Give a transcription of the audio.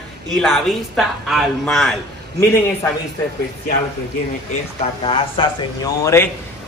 Y la vista al mar. Miren esa vista especial que tiene esta casa, señores.